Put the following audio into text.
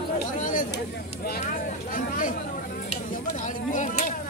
పర్వాలేదు.